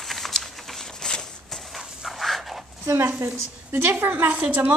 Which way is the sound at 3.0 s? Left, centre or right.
Right.